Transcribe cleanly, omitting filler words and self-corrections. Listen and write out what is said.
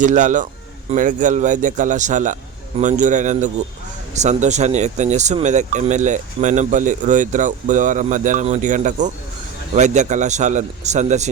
జిల్లాలో మెడికల్ వైద్య కళాశాల మంజూరైనందుకు సంతోషాన్ని వ్యక్తం చేస్తూ మెదక్ ఎమ్మెల్యే మైనంపల్లి రోహిత్రావు బుధవారం మధ్యాహ్నం 1 గంటకు వైద్య కళాశాలను సందర్శించారు.